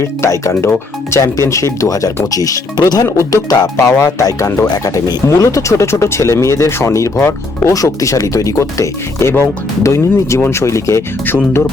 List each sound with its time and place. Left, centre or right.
0.2 s speech: left
7.2 s speech: left
7.7 s speech: left